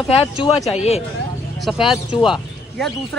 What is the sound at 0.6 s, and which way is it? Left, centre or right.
Speech, left.